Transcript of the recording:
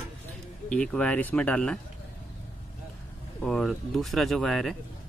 एक वायर इसमें डालना है और दूसरा जो वायर है।